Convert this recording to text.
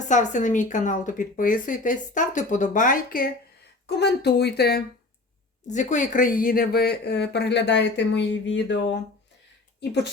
Підписався на мій канал, то підписуйтесь, ставте подобайки, коментуйте, з якої країни ви переглядаєте мої відео. І